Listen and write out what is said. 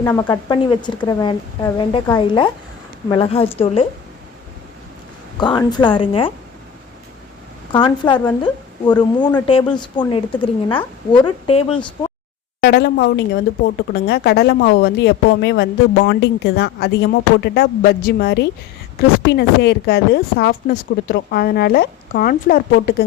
நம்ம கட் பண்ணி வச்சுருக்கிற வெண்டைக்காயில் மிளகாய்த்தூள், கார்ன்ஃப்ளவருங்க. கார்ன்ஃப்ளவர் வந்து ஒரு 3 டேபிள் ஸ்பூன் எடுத்துக்கிறீங்கன்னா 1 டேபிள் ஸ்பூன் கடலை மாவு நீங்கள் வந்து போட்டுக்கணுங்க. கடலை மாவு வந்து எப்போவுமே வந்து பாண்டிங்க்கு தான். அதிகமாக போட்டுட்டால் பஜ்ஜி மாதிரி கிறிஸ்பினஸ்ஸே இருக்காது, சாஃப்ட்னஸ் கொடுத்துரும். அதனால் கார்ன்ஃப்ளவர் போட்டுக்கோங்க.